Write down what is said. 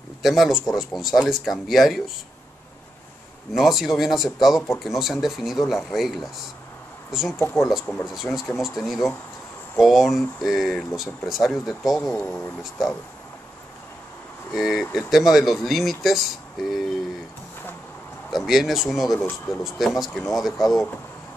El tema de los corresponsales cambiarios no ha sido bien aceptado porque no se han definido las reglas. Es un poco las conversaciones que hemos tenido con los empresarios de todo el estado. El tema de los límites también es uno de los temas que no ha dejado.